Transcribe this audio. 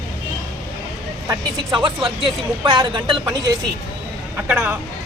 36 hours work చేసి, 36 గంటలు పని చేసి అక్కడ.